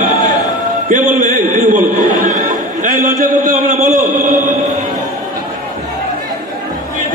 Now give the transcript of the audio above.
কে বলবে? এই তুমি বলো, এই লজ্জা করতে হবে না, বলো।